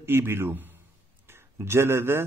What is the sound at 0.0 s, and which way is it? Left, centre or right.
Speech, right.